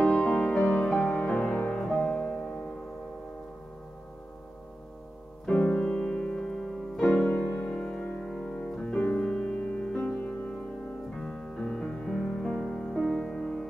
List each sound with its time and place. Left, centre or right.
0.0 s music: centre
1.1 s music: left
5.5 s music: centre
7.6 s music: centre
8.5 s music: centre
11.1 s music: centre